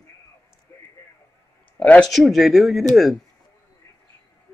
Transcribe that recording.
That's true, J-Dude. You did.